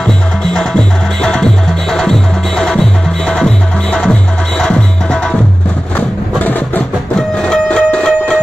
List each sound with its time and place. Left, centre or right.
0.0 s music: centre
5.9 s music: left
7.2 s music: centre